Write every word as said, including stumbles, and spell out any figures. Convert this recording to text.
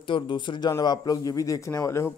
और दूसरी जानब आप लोग ये भी देखने वाले हो।